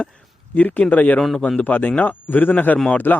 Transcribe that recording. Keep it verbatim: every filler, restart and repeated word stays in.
இருக்கின்ற இடம்னு வந்து பார்த்தீங்கன்னா விருதுநகர் மாவட்டத்தில்.